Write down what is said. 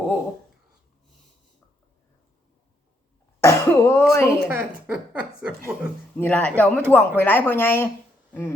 โอ้ย Gesundheit. นี่ล่ะเจ้ามาทวงข่อยหลายพ่อใหญ่